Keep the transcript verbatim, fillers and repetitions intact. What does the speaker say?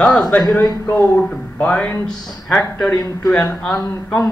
Thus, the heroic code binds Hector into an uncompromising.